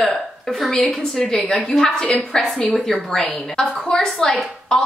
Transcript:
For me to consider dating. Like, you have to impress me with your brain. Of course, like, all